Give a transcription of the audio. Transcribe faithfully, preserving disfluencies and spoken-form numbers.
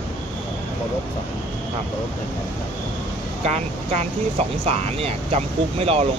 เคารพศาล ครับ เคารพในความ การการที่สองศาลเนี่ยจำคุกไม่รอลง